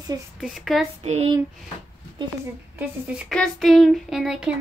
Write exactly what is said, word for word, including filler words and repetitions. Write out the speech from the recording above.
This is disgusting. This is this is disgusting, and I can.